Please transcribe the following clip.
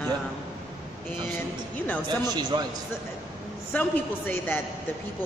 And you know, she's right. Some people say that the people